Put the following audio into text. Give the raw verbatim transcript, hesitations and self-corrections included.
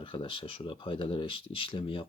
Arkadaşlar, şurada paydalar eşit işlemi yap.